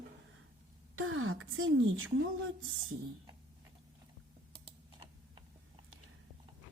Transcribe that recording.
Так, це ніч, молодці.